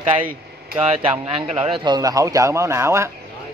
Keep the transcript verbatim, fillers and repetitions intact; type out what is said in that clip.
Cây cho chồng ăn cái loại đó thường là hỗ trợ máu não á.